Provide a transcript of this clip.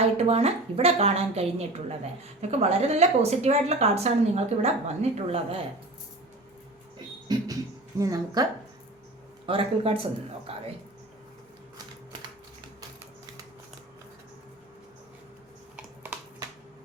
ആയിട്ടുമാണ് ഇവിടെ കാണാൻ കഴിഞ്ഞിട്ടുള്ളത്. ഇതൊക്കെ വളരെ നല്ല പോസിറ്റീവായിട്ടുള്ള കാർഡ്സാണ് നിങ്ങൾക്കിവിടെ വന്നിട്ടുള്ളത്. ഇനി നമുക്ക് ഒറക്കിൾ കാർഡ്സ് ഒന്ന് നോക്കാവേ.